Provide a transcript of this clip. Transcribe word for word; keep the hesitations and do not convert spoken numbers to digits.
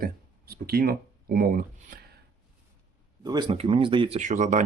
Спокійно, умовно. До висновків, мені здається, що за дані.